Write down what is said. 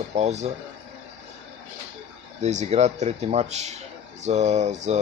Пауза да изиграят трети мач за